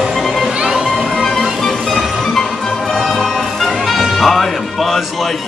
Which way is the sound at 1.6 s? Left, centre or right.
Centre.